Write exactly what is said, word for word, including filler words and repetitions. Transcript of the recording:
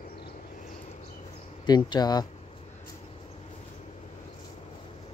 তিনটা।